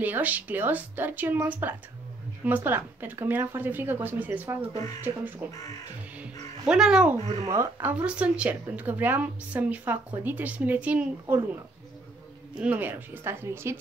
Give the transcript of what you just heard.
Uleios și cleios, doar ce eu nu m-am spălat. Nu mă spălam, pentru că mi-era foarte frică că o să mi se desfacă, că nu știu ce, că nu știu cum. Până la urmă, am vrut să încerc, pentru că vreau să-mi fac codițe și să mi le țin o lună. Nu mi-a reușit, stați liniștiți.